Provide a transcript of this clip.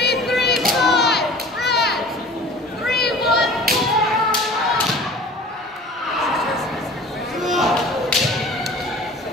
3, 3, 5, red. 3, 1, 4.